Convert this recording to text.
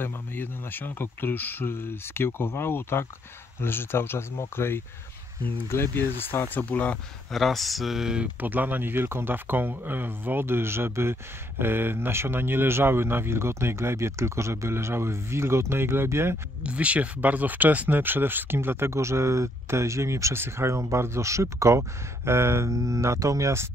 Tutaj mamy jedno nasionko, które już skiełkowało, tak, leży cały czas w mokrej glebie. Została cebula raz podlana niewielką dawką wody, żeby nasiona nie leżały na wilgotnej glebie, tylko żeby leżały w wilgotnej glebie. Wysiew bardzo wczesny, przede wszystkim dlatego, że te ziemie przesychają bardzo szybko. Natomiast